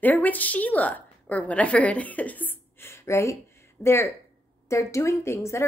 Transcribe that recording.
They're with Sheila or whatever it is, right? They're doing things that